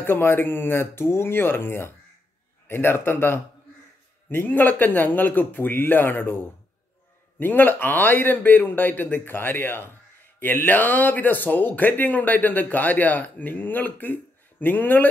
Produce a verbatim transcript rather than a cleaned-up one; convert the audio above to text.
നേതാക്കന്മാരിങ്ങ തൂങ്ങി ഉറങ്ങുക. അതിന്റെ അർത്ഥം എന്താ? നിങ്ങളൊക്കെ ഞങ്ങൾക്ക് പുല്ലാണടോ. നിങ്ങൾ ആയിരം പേരുണ്ടായിട്ടെന്ത് കാര്യ? എല്ലാവിധ സൗകര്യങ്ങളുണ്ടായിട്ടെന്ത് കാര്യ? നിങ്ങൾക്ക് നിങ്ങൾ.